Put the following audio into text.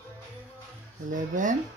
11.